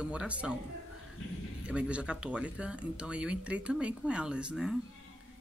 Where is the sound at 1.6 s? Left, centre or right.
Centre.